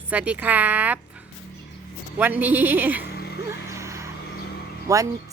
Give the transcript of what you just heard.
สวัสดีครับ วันนี้ วัน